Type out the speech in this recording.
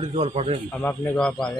हम अपने द्वार पर।